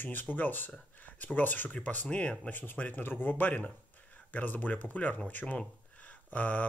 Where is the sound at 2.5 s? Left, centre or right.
Left.